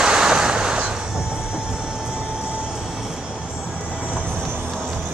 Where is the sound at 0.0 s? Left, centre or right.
Centre.